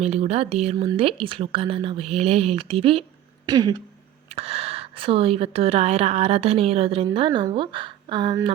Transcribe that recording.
ಮೇಲೆ ಕೂಡ ದೇವ್ರ ಮುಂದೆ ಈ ಶ್ಲೋಕನ ನಾವು ಹೇಳೇ ಹೇಳ್ತೀವಿ. ಸೊ ಇವತ್ತು ರಾಯರ ಆರಾಧನೆ ಇರೋದ್ರಿಂದ ನಾವು.